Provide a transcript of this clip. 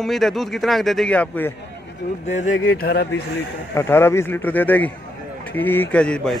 उम्मीद है दूध कितना दे देगी आपको ये? दूध दे देगी 18-20 लीटर। 18-20 लीटर दे देगी। ठीक है जी भाई।